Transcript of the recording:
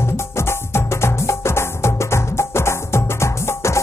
(no speech)